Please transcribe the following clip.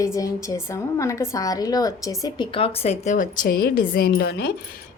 Design చేసాము. మనకు శారీలో వచ్చేసి పికాక్స్ అయితే వచ్చాయి డిజైన్లోనే.